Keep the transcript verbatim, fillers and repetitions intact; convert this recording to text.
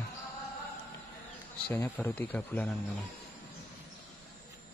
Usianya baru tiga bulanan kawan.